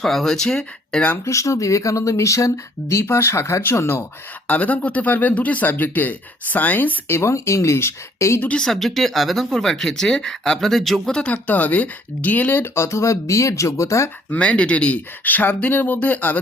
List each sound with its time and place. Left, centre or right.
0.0 s speech: centre
1.2 s speech: left
4.4 s speech: left
7.1 s speech: left
8.5 s speech: centre
11.2 s speech: left
14.3 s speech: centre